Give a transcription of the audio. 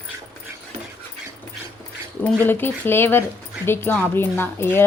உங்களுக்கு ஃப்ளேவர் பிடிக்கும் அப்படின்னா.